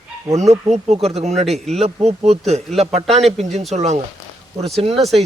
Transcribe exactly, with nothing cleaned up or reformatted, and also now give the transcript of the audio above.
ஒன்று பூ பூக்கிறதுக்கு முன்னாடி, இல்லை பூ பூத்து, இல்லை பட்டாணி பிஞ்சுன்னு சொல்லுவாங்க. ஒரு சின்ன சைஸ்.